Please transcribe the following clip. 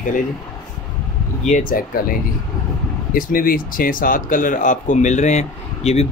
चलिए जी, ये चेक कर लें जी, इसमें भी 6-7 कलर आपको मिल रहे हैं। ये भी।